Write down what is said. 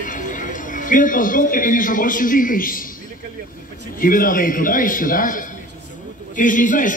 Пет год ты, конечно, больше двигаешься. Тебе надо и туда, и сюда. Ты же не знаешь,